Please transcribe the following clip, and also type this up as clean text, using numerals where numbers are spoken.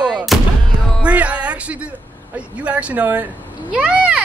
Wait, I actually did. You actually know it? Yes!